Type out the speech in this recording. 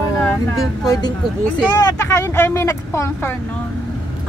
Hindi pwedeng ubusin. Hindi, at saka yun ay may nag-sponsor nun.